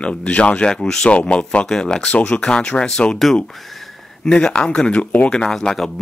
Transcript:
Of Jean-Jacques Rousseau, motherfucker. Like social contract, so do. Nigga, I'm gonna organize like a